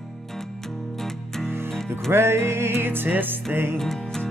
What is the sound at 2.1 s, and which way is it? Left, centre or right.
Music, right.